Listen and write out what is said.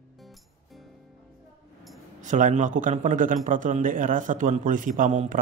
Selain melakukan penegakan peraturan daerah, Satuan Polisi Pamong.